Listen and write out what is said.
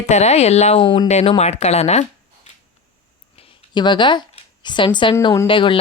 ಈ ಥರ ಎಲ್ಲ ಉಂಡೆನೂ ಮಾಡ್ಕೊಳ್ಳೋಣ. ಇವಾಗ ಸಣ್ಣ ಸಣ್ಣ ಉಂಡೆಗಳನ್ನ.